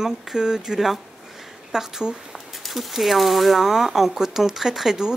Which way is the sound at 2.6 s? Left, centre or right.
Centre.